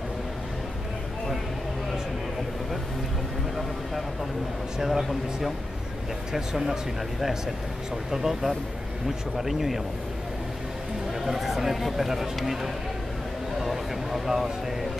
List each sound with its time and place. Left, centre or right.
4.7 s speech: centre
6.3 s speech: centre
11.2 s speech: centre
13.6 s speech: centre